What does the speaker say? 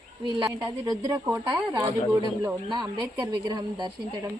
వీళ్ళ ఏంటది రుద్రకోట రాజుగూడెంలో ఉన్న అంబేద్కర్ విగ్రహం దర్శించడం.